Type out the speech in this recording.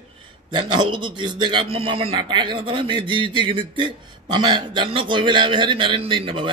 දැන් අවුරුදු 32ක්ම මම නටාගෙන තමයි මේ ජීවිතය ගෙනිත්තේ. මම දන්න කොයි වෙලාවෙ හරි මැරෙන්න ඉන්න බව.